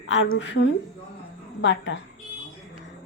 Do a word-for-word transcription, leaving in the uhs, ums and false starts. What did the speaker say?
আর রসুন বাটা।